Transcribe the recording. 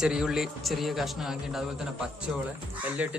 ചെറിയ ഉള്ളി ചെറിയ കഷ്ണമാക്കിയിട്ടുണ്ട്. അതുപോലെ തന്നെ പച്ചോള് എല്ലാം ഇട്ട്.